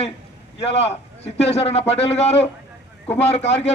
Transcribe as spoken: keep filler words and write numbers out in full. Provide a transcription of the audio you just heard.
ఇలా సిద్ధేశ్వరన్న పటేల్ గారు, కుమార్ ఖర్గే.